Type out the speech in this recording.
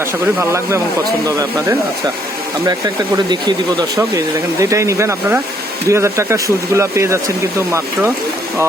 আশা করি ভালো লাগবে এবং পছন্দ হবে আপনাদের। আচ্ছা, আমরা একটা একটা করে দেখিয়ে দিব দর্শক। এই যে দেখেন, যেটাই নেবেন আপনারা 2000 টাকার শুজগুলো পেয়ে যাচ্ছেন কিন্তু মাত্র।